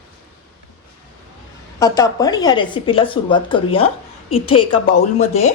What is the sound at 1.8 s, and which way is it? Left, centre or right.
Speech, centre.